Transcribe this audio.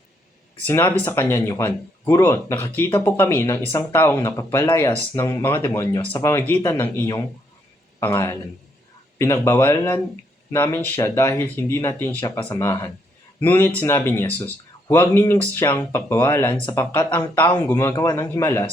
Sinabi sa kanya ni Juan, "Guro, nakakita po kami ng isang taong napapalayas ng mga demonyo sa pamamagitan ng iyong pangalan. Pinagbawalan namin siya dahil hindi natin siya kasamahan." Ngunit sinabi ni Jesus, "Huwag ninyong siyang pagbawalan sapagkat ang taong gumagawa ng himala